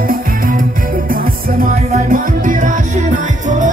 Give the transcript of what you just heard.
ሰማይ ላይ ባንዲራሽን አይቶ።